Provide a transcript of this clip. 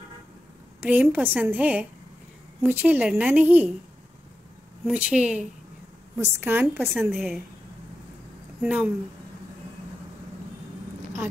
प्रेम पसंद है, मुझे लड़ना नहीं, मुझे मुस्कान पसंद है। नम।